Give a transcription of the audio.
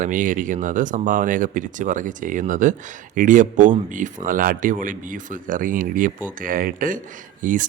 ക്രമീകരിക്കുന്നത്, സംഭാവനയൊക്കെ പിരിച്ച് പറക്കി ചെയ്യുന്നത്. ഇടിയപ്പവും ബീഫ്, നല്ല അടിപൊളി ബീഫ് കറിയും ഇടിയപ്പമൊക്കെ ആയിട്ട് ഈ.